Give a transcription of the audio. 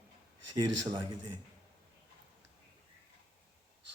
ಸೇರಿಸಲಾಗಿದೆ.